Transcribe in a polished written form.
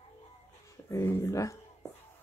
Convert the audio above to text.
Şöyle.